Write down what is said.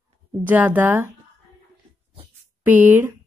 ज़्यादा पेड़।